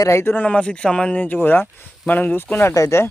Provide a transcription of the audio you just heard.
రైతు రుణమాఫీకి సంబంధించి కూడా మనం చూసుకున్నట్టయితే.